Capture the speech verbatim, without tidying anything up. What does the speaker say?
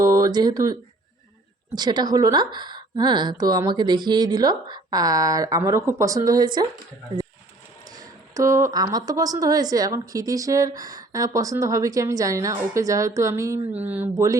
যেহেতু সেটা হলো না, হ্যাঁ, তো আমাকে দেখিয়েই দিল, আর আমারও খুব পছন্দ হয়েছে। তো আমার তো পছন্দ হয়েছে, এখন ক্ষিতীশের পছন্দ হবে কি আমি জানি না। ওকে যেহেতু আমি বলি।